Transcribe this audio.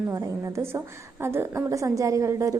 എന്ന് പറയുന്നത്. സോ അത് നമ്മുടെ സഞ്ചാരികളുടെ ഒരു